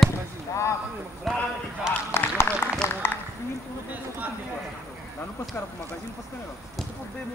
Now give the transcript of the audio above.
Dar nu pe scară cu magazin, pe scară.